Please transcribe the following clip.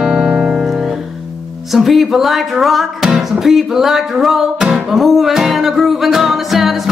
Some people like to rock, some people like to roll, but moving and a grooving gonna satisfy.